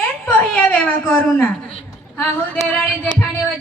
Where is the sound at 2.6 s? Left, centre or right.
Left.